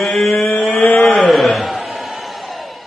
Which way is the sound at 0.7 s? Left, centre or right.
Left.